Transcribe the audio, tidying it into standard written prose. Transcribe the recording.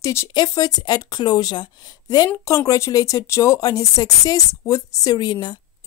Ditch efforts at closure, then congratulated Joe on his success with Serena.